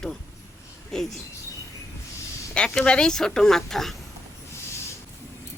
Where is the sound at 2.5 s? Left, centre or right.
Centre.